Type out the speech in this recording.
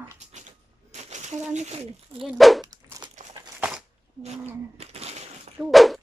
Para ano to eh. Ayan oh. Ayan. Two.